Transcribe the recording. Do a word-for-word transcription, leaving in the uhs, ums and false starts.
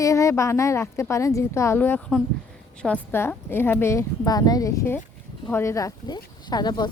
এভাবে বানায় রাখতে পারেন, যেহেতু আলু এখন সস্তা, এভাবে বানায় রেখে ঘরে রাখলে সারা বছর।